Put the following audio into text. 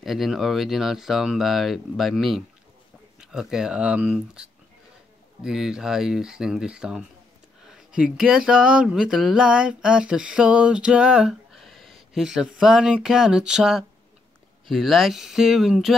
And an original song by me. Okay, this is how you sing this song. He gets on with life as a soldier. He's a funny kind of chap. He likes sewing.